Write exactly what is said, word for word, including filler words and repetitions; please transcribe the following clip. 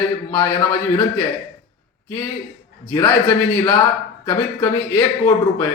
मा- यांना माझी विनंती आहे की जिरायत जमिनीला कमीत कमी एक कोटी रुपये.